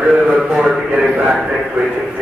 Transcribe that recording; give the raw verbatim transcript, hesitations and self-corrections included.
Really look forward to getting back next week and